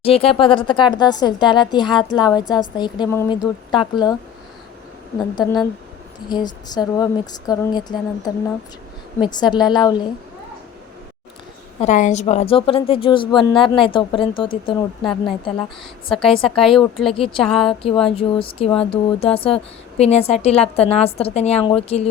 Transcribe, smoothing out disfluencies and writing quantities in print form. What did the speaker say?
जे काय पदार्थ काढत असेल त्याला ती हात लावायचा असतं. इकडे मग मी दूध टाकलं. नंतर हे सर्व मिक्स करून घेतल्यानंतर मिक्सरला लावले. रायांश बघा, जोपर्यंत ते ज्यूस बनणार नाही तोपर्यंत तो तिथून उठणार नाही. त्याला सकाळी सकाळी उठलं की चहा किंवा ज्यूस किंवा दूध असं पिण्यासाठी लागतं ना. आज तर त्यांनी आंघोळ केली.